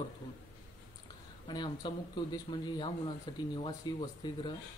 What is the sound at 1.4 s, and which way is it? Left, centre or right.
Speech, centre.